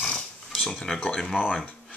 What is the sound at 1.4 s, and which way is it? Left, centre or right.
Speech, centre.